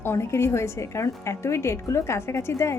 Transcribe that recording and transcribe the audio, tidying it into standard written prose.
অনেকেরই হয়েছে, কারণ এতই ডেটগুলো কাছাকাছি দেয়।